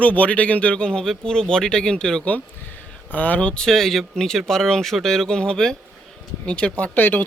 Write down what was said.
পুরো বডিটা কিন্তু এরকম হবে, পুরো বডিটা কিন্তু এরকম। আর হচ্ছে এই যে নিচের পাড়ের অংশটা এরকম হবে, নিচের পাড়টা এটা।